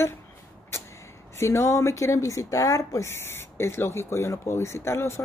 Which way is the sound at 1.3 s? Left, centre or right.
Left.